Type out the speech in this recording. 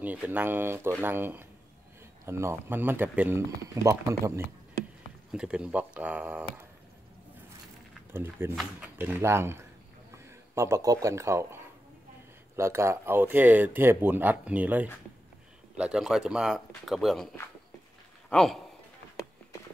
นี่เป็นนั่ง ตัวนั่งอันนอก มันจะเป็นบล็อกมันครับนี่ มันจะเป็นบล็อก ตัวนี้เป็นราง มาประกบกันเข้า แล้วก็เอาเทปูนอัดนี่เลย แล้วจั่งค่อยจะมากระเบื้อง เอ้า